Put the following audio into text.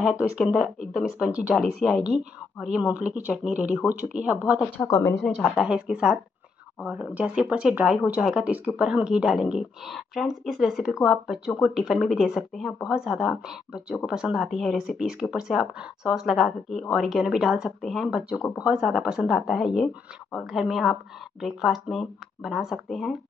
है तो इसके अंदर एकदम स्पंजी जाली सी आएगी। और ये मूंगफली की चटनी रेडी हो चुकी है। बहुत अच्छा कॉम्बिनेशन जाता है इसके साथ। और जैसे ऊपर से ड्राई हो जाएगा तो इसके ऊपर हम घी डालेंगे। फ्रेंड्स, इस रेसिपी को आप बच्चों को टिफ़िन में भी दे सकते हैं, बहुत ज़्यादा बच्चों को पसंद आती है रेसिपी। इसके ऊपर से आप सॉस लगा करके ऑरिगेनो भी डाल सकते हैं, बच्चों को बहुत ज़्यादा पसंद आता है ये। और घर में आप ब्रेकफास्ट में बना सकते हैं।